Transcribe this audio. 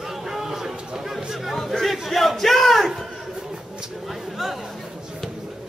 Çık ya çık!